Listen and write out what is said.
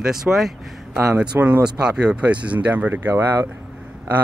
This way. It's one of the most popular places in Denver to go out.